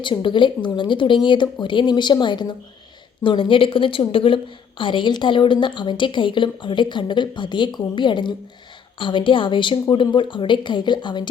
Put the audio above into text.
ചുണ്ടുകളെ നുണഞ്ഞു തുടങ്ങിയതും ഒരേ നിമിഷമായിരുന്നു. നുണഞ്ഞെടുക്കുന്ന ചുണ്ടുകളും അരയിൽ തലോടുന്ന അവന്റെ കൈകളും അവളുടെ കണ്ണുകൾ പതിയെ കൂമ്പിയടഞ്ഞു. അവന്റെ ആവേശം കൂടുമ്പോൾ അവളുടെ കൈകൾ അവന്റെ